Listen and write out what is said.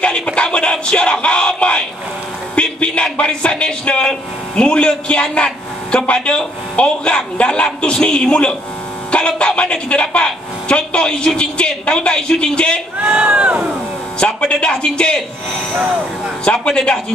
Kali pertama dalam sejarah ramai pimpinan Barisan Nasional mula khianat kepada orang dalam tu sendiri mula. Kalau tak, mana kita dapat? Contoh isu cincin. Tahu tak isu cincin? Siapa dedah cincin? Siapa dedah cincin?